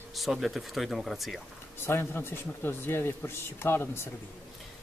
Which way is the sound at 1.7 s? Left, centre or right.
Left.